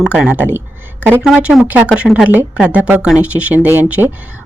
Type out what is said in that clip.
करण्यात आली. कार्यक्रमाचे मुख्य आकर्षण ठरले प्राध्यापक गणेशजी शिंदे यांचे.